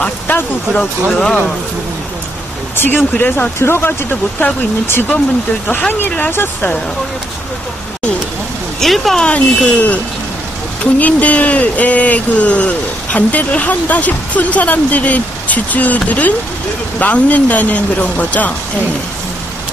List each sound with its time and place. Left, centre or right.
0.3 s speech: left
1.1 s speech: centre
2.7 s speech: left
3.5 s speech: left
5.7 s speech: left
6.3 s speech: left
8.7 s speech: centre
9.2 s speech: left